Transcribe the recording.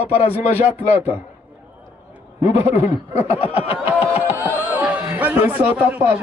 Para as rimas de Atlanta. E o barulho? O pessoal tá.